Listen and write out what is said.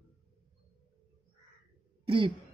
Creep.